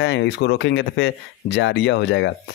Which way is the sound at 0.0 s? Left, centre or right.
Left.